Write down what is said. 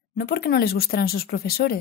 No porque no les gustaran sus profesores.